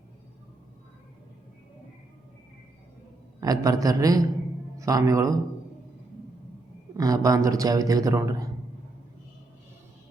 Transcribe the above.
ಆಯ್ತು, ಬರ್ತಾರೆ ರೀ ಸ್ವಾಮಿಗಳು. ಬಂದ್ರು, ಚಾವಿ ತೆಗೆದ್ರು ನೋಡ್ರಿ.